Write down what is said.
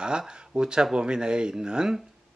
오차 범위 내에 있는.